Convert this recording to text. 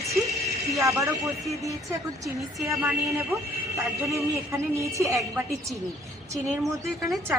দিয়ে আবারও বসিয়ে দিয়েছি। এখন চিনি শিরা বানিয়ে নেব। তার জন্য আমি এখানে নিয়েছি এক বাটি চিনি। চিনির মধ্যে এখানে 4